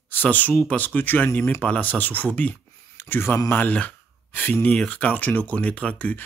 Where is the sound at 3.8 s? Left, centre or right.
Left.